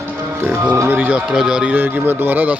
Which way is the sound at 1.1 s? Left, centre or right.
Centre.